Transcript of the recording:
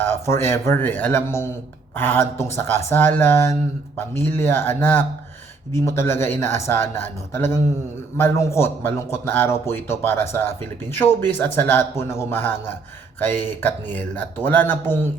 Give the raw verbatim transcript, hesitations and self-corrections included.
Forever eh. Alam mong hahantong sa kasalan, pamilya, anak. Hindi mo talaga inaasahan na ano. Talagang malungkot, malungkot na araw po ito para sa Philippine showbiz at sa lahat po ng humahanga kay KathNiel. At wala na pong